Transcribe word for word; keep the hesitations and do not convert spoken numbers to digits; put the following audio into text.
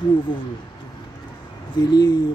Tuo volto, veliero.